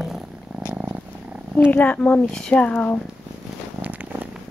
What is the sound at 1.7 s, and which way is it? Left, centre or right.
Speech, left.